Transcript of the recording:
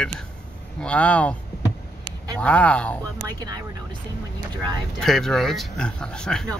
Wow. And Wow. What Mike and I were noticing when you drive down here, Paved roads. No,